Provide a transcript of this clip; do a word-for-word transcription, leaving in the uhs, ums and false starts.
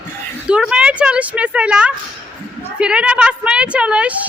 Durmaya çalış mesela. Frene basmaya çalış.